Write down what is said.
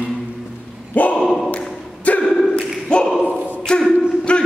1, 2, 1, 2, 3.